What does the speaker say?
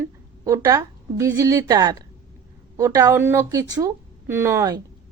ওটা বিজলি তার, ওটা অন্য কিছু নয়।